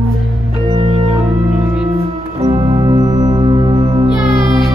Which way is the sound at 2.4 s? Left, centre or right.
Centre.